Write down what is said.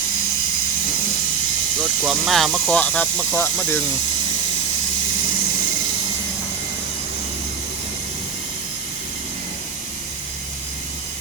รถขวมมามาเคาะครับ มาเคาะมาดึง